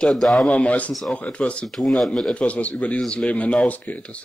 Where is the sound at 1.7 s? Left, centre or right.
Centre.